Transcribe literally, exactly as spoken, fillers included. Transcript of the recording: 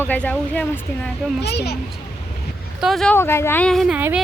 Guys, આવું છે મસ્તીના, કેવું મસ્તીનું છે. તો જો ગાઈઝ, અહીંયા છે ને હાઈવે.